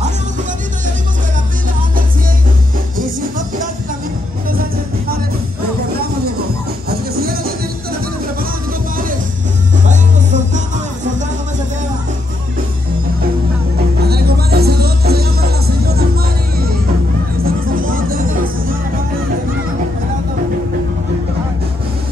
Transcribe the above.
Ánimo, compadrito, ya vimos que la pila anda al 100. Y si no está la pila, no se le quebramos, viejo. Así que si ya la tiene lista, la tiene preparada, mi compa Alex. Vayamos soltando, soltando más acá. Ándale, compadre, saludos allá para la señora Mari. Ahí estamos saludando a la señora Mari, que viene bailando.